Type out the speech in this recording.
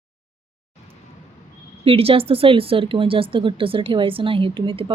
पीठ जास्त सैलसर किंवा जास्त घट्टसर ठेवायचं नाही. तुम्ही ते.